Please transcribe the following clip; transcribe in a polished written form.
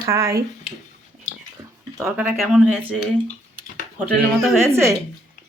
খাই। তরকাটা কেমন হয়েছে? হোটেলের মতো হয়েছে?